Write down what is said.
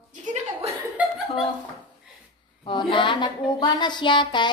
Oh. Oh, na nag-uba na siya kay.